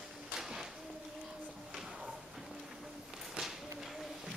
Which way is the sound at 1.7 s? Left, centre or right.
Centre.